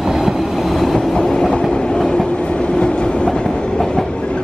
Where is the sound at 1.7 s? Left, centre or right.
Centre.